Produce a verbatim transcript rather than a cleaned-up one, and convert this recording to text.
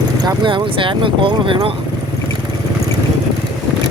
กลับเมื่อเมืองแสนเมืองโค้งเนาะเพียงเนาะ.